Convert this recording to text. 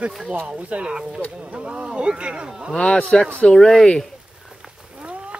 哇，好犀利喎！好勁啊！啊，Cirque Soleil。